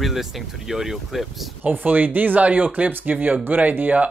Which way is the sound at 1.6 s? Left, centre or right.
Right.